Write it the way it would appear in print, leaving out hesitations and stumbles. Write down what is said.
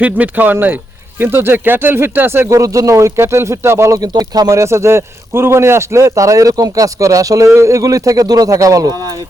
Feed meet খাওয়ার নাই, কিন্তু যে ক্যাটেল ফিডটা আছে গরুর জন্য, ওই ক্যাটেল ফিডটা ভালো। কিন্তু খামারি আছে যে কুরবানি আসলে তারা এরকম কাজ করে, আসলে এগুলি থেকে দূরে থাকা ভালো।